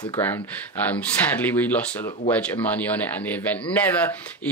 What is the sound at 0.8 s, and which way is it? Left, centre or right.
Speech, centre.